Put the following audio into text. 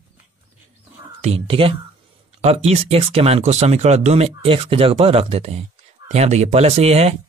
3, ठीक है। अब इस x के मान को समीकरण 2 में x के जगह पर रख देते हैं। तो यहाँ देखिए प्लस ए है।